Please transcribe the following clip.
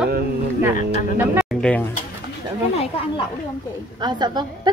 Dạ, nấm này. Đen. Cái này có ăn lẩu được không chị? À, dạ vâng.